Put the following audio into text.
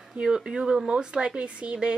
You will most likely see this.